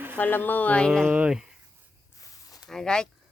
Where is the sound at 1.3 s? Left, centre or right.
Centre.